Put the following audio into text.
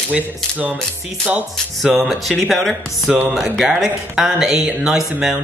With some sea salt, some chili powder, some garlic, and a nice amount